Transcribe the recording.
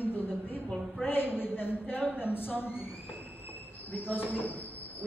To the people, pray with them, tell them something. Because we